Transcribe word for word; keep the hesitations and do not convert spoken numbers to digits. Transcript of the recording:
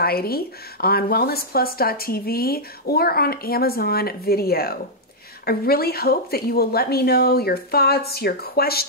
On wellness plus dot T V or on Amazon Video. I really hope that you will let me know your thoughts, your questions.